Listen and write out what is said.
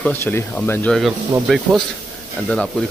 चलिए अब मैं एंजॉय करता हूँ breakfast and then आपको।